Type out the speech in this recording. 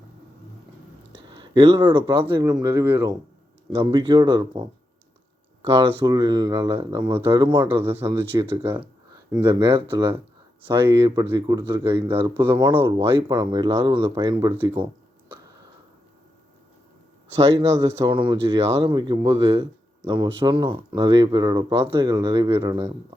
எல்லாரோட பிரார்த்தனைகளும் நிறைவேறும், நம்பிக்கையோடு இருப்போம். கால சூழ்நிலையினால் நம்ம தடுமாற்றத்தை சந்திச்சுட்டு இருக்க இந்த நேரத்தில் சாயை ஏற்படுத்தி கொடுத்துருக்க இந்த அற்புதமான ஒரு வாய்ப்பை நம்ம எல்லாரும் வந்து பயன்படுத்திக்குவோம். சாய்நாத ஸ்தவனமஞ்சரி ஆரம்பிக்கும் போது நம்ம சொன்னோம், நிறைய பேரோட பிரார்த்தனைகள் நிறைவேறணும்.